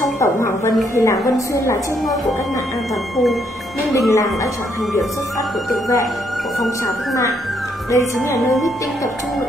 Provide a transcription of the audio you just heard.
Trong tổng Hoàng Vân thì làng Vân Xuyên là chiếc ngôi của cách mạng an toàn khu, nên đình làng đã trở thành điểm xuất phát của tự vệ, của phong trào cách mạng. Đây chính là nơi meeting tập trung.